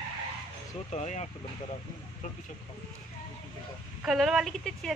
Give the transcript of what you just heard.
सोता है, आंखें बंद कर रखनी, थोड़ा पीछे खाओ। कलर वाली कितनी अच्छी है।